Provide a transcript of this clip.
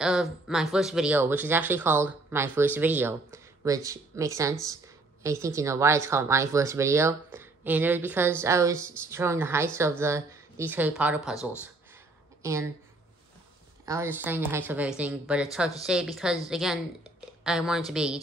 Of my first video, which is actually called My First Video, which makes sense. I think you know why it's called My First Video. And it was because I was showing the heights of these Harry Potter puzzles. And I was just saying the heights of everything, but it's hard to say because, again, I wanted to be a